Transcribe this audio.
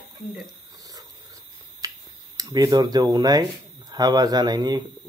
बुंदो। बेदर दौनाय हाबा जानायनि।